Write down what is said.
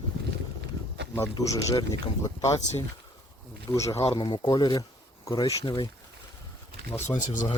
На дуже жирній комплектації, в дуже гарному кольорі, коричневий. На сонці взагалі.